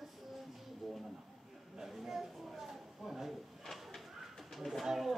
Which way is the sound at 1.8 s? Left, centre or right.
Centre.